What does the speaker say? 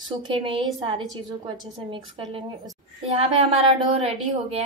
सूखे में ही सारी चीज़ों को अच्छे से मिक्स कर लेंगे। यहाँ पे हमारा डो रेडी हो गया।